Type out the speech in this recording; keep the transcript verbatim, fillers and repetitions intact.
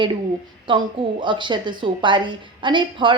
રેડવું. કંકુ, અક્ષત, સોપારી અને ફળ.